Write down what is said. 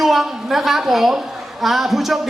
วงนะครับผมผู้โชคดี